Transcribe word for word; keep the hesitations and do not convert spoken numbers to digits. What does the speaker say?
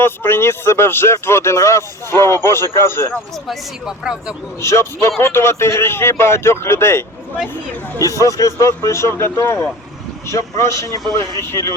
Приніс себе в жертву один раз, Слово Боже каже, Спасибо, правда було. Щоб спокутувати гріхи багатьох людей. Ісус Христос прийшов для того, щоб прощені були гріхи людей.